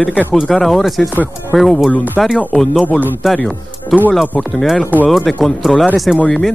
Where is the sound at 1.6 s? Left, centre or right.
Centre.